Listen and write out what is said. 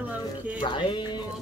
Right?